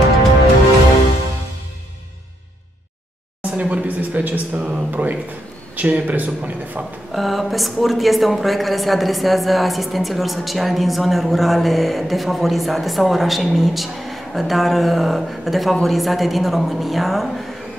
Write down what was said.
Să ne vorbiți despre acest proiect. Ce presupune, de fapt? Pe scurt, este un proiect care se adresează asistenților sociali din zone rurale defavorizate sau orașe mici, dar defavorizate din România.